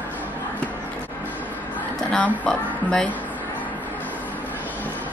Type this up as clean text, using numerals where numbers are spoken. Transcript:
Tak nampak. Bye.